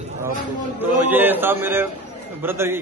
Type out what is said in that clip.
तो ये सब मेरे ब्रदर की।